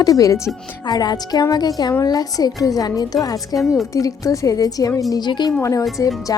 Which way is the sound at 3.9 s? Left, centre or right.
Left.